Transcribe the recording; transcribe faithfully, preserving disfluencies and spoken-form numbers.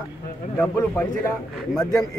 డబ్బులు పంచినా, మద్యం.